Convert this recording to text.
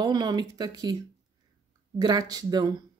Olha o nome que tá aqui. Gratidão.